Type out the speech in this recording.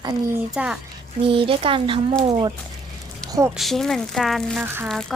อันนี้จะมีด้วยกันทั้งหมด 6 ชิ้นเหมือนกันนะคะ